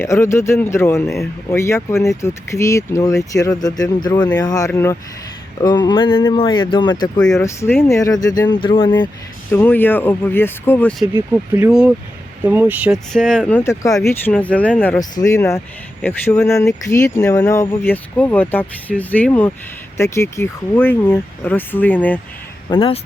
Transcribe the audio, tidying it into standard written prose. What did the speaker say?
Рододендрони. Ой, як вони тут квітнули, ці рододендрони гарно. У мене немає вдома такої рослини, рододендрони, тому я обов'язково собі куплю, тому що це, ну, така вічно зелена рослина. Якщо вона не квітне, вона обов'язково так всю зиму, так як і хвойні рослини, вона.